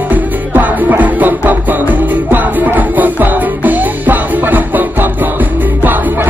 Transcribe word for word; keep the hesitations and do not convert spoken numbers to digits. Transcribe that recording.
Pam, pam, pam, pam, pam, pam, pam, pam, pam, pam, pam, pam, pam, pam, pam.